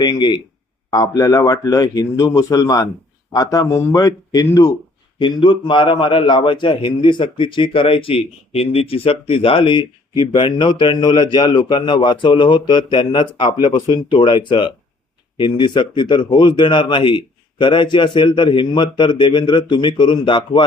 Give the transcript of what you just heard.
करेंगे. आपल्याला वाटलं हिंदू मुसलमान, आता मुंबईत हिंदू हिंदूत मारामाऱ्या लावायच्या, हिंदी सक्तीची करायची. हिंदीची सक्ती झाली की 92-93ला ज्या लोकांना वाचवलं होतं त्यांनाच आपल्यापासून तोडायचं. हिंदी सक्ती तर होऊच देणार नाही. करायची असेल तर हिंमत तर देवेंद्र तुम्ही करून दाखवा.